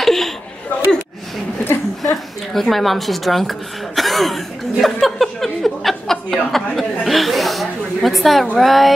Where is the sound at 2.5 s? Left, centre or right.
Centre.